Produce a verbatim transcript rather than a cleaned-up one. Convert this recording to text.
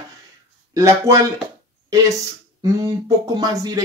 La cual es un poco más directa.